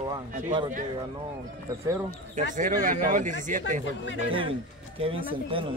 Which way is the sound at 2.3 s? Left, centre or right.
Right.